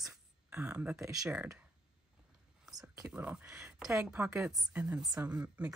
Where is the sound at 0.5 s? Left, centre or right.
Centre.